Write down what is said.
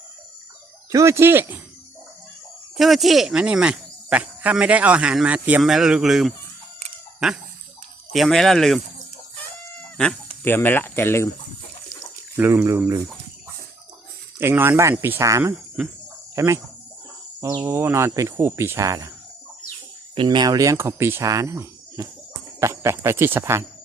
ชูชิ ชูชิมานี่มา ไปข้าไม่ได้เอาอาหารมาเตรียมไว้แล้วลืม นะ เตรียมไว้แล้วลืม นะเตรียมไว้ละแต่ลืม ลืมลืมลืม เองนอนบ้านปีชามั้งหึใช่ไหม โอ้นอนเป็นคู่ปีชาล่ะ เป็นแมวเลี้ยงของปีชานะนี่ไปไปไปที่สะพาน